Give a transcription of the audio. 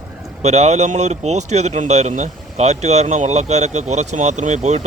ഇപ്പോൾ രാവിലെ നമ്മളൊരു പോസ്റ്റ് ചെയ്തിട്ടുണ്ടായിരുന്നു, കാറ്റ് കാരണം വള്ളക്കാരൊക്കെ കുറച്ച് മാത്രമേ പോയിട്ടുള്ളൂ.